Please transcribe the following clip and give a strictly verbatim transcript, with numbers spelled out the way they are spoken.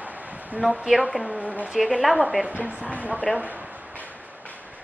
No quiero que nos llegue el agua, pero quién sabe, no creo.